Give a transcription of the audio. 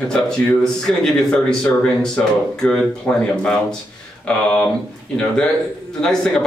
It's up to you. This is going to give you 30 servings, so good, plenty amount. You know, the nice thing about